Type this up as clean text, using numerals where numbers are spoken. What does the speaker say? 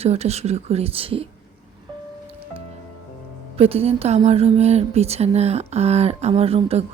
ভিডিওটা শুরু করেছি। প্রতিদিন তো আমার রুমের বিছানা আর আমার রুমটা।